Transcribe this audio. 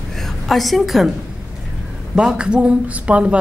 Այսինքն Բաքվում սպանված։